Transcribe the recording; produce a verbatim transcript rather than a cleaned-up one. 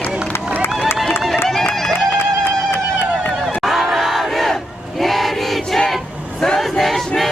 Kararı geri çek, sözleşme.